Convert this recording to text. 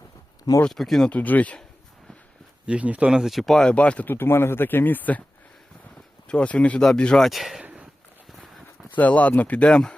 Можуть спокійно тут жити. Їх ніхто не зачіпає. Бачите, тут у мене вже таке місце. Чогось вони сюди біжать. Все, ладно, підемо.